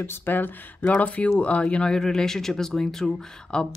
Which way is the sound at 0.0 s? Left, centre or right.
Left.